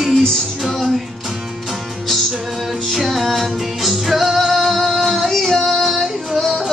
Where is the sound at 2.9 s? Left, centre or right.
Centre.